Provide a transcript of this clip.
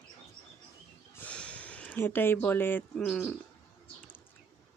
এটাই বলে।